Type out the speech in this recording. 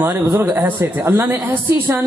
हमारे बुजुर्ग ऐसे थे, अल्लाह ने ऐसी शान।